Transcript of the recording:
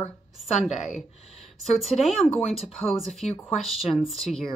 Sunday. So today I'm going to pose a few questions to you.